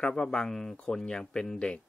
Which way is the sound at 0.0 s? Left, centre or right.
Centre.